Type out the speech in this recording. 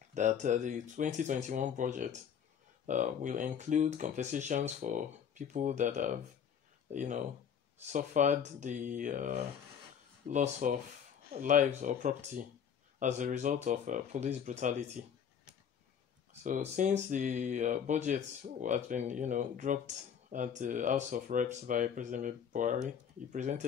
That the 2021 budget will include compensations for people that have suffered the loss of lives or property as a result of police brutality. So since the budget has been dropped at the House of Reps by President Buhari, he presented.